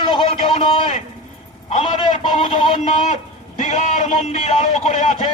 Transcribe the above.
নকল কেউ নয়, আমাদের প্রভু জগন্নাথ দীঘার মন্দির আলো করে আছে।